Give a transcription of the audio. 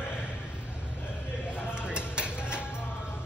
That's great.